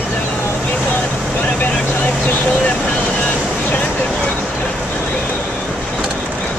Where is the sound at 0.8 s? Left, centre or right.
Left.